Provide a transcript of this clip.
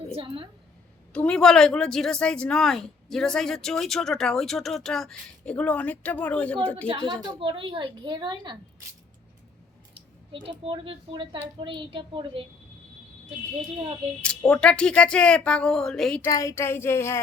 জামা। তুমি বলো, এগুলো জিরো সাইজ নয়। জিরো সাইজ হচ্ছে ওই ছোটটা, ওই ছোটটা। এগুলো অনেকটা বড় হয়ে যাবে তো, ঢেকে যাবে। জামা তো বড়ই হয়, ঘের হয় না। এটা পরবে, পরে তারপরে এইটা পরবে, তো ঘেরই হবে। ওটা ঠিক আছে পাগল, এইটা এইটাই যে হ্যাঁ।